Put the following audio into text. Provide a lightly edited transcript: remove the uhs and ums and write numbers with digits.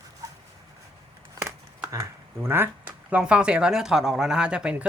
อ่ะดูนะ ลองฟังเสียงตอนนี้ถอดออกแล้วนะฮะ จะเป็นเค